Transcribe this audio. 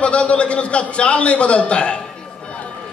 बदल दो, लेकिन उसका चाल नहीं बदलता है।